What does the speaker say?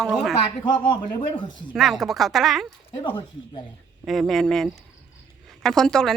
ลงหา บาดไปคอกอ้อมไปเลยเว้ย มันค่อยขีด น้ำก็บ่เข้าตาราง เฮ้ย บ่ค่อยขีดไปเลย เออ แม่นๆ คันฝนตกแล้ว